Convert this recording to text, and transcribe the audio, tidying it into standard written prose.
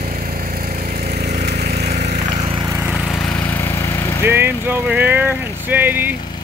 James over here and Sadie.